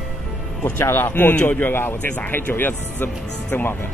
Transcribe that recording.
国家啊，搞教育啊，或者上海教育市政方面。